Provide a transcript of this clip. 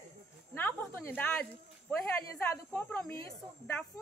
Na oportunidade, foi realizado o compromisso da